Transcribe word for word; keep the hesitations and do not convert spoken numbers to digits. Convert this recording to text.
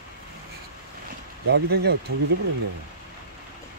약이 된게 독이 돼버렸네요.